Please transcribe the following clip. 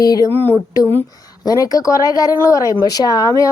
വീഴും, മുട്ടും, അങ്ങനെയൊക്കെ കുറേ കാര്യങ്ങൾ പറയും. പക്ഷെ ആമി.